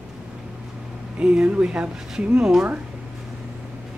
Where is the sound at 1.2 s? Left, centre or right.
Right.